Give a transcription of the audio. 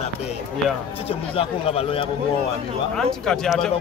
Kikyemuzaako nga baloya bomuwawaabirwa? Anti kati ate.